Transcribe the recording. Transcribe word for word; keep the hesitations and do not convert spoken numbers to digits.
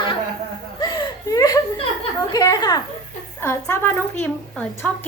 โอเคค่ะเอ่อทราบว่าน้องพิมพ์เอ่อชอบ